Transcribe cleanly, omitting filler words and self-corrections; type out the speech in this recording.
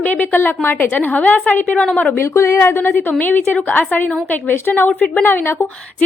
2-2 કલાક માટે જ. અને હવે આ સાડી પહેરવાનો મારો બિલકુલ ઈરાદો નથી, તો મેં વિચાર્યું કે આ સાડીનો હું કંઈક વેસ્ટર્ન આઉટફિટ બનાવી નાખું. જે.